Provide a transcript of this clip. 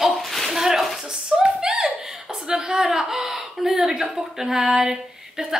Och den här är också så fin! Alltså den här, åh nej, jag hade glömt bort den här. Detta